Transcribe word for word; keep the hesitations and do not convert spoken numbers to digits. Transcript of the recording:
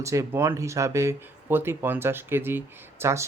Bond হিসাবে প্রতি পঞ্চাশ কেজি চাষি।